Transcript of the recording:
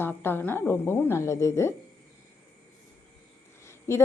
சாப்பிட்டாங்கன்னா ரொம்பவும் நல்லது இது. இதை.